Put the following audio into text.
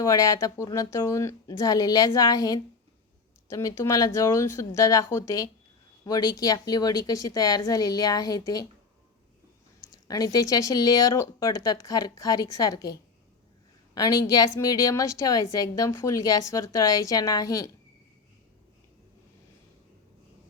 वड्या आता पूर्ण तळून झालेल्याच आहेत. तर मी तुम्हाला जळूनसुद्धा दाखवते वडी की आपली वडी कशी तयार झालेली आहे ते. आणि त्याचे असे लेअर पडतात खारीकसारखे. आणि गॅस मीडियमच ठेवायचा, एकदम फुल गॅसवर तळायच्या नाही.